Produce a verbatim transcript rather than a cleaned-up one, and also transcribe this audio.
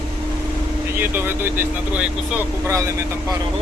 Їду, ведуть десь на другий кусок, убрали ми там пару.